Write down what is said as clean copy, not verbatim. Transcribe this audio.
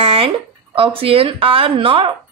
And oxygen are not.